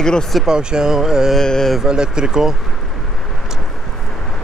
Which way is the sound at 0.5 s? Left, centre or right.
Centre.